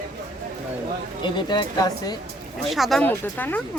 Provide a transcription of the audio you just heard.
এই যেটা একটা আছে সাদার মধ্যে, তাই না?